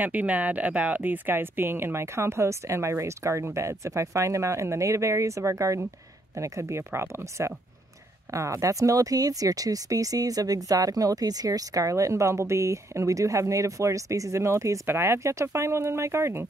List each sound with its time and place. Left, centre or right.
0.0 s speech: right
8.3 s speech: right
14.9 s speech: right